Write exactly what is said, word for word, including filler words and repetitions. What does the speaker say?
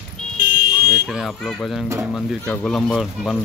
देख रहे हैं आप लोग बजरंगबली मंदिर का गोलंबर बन।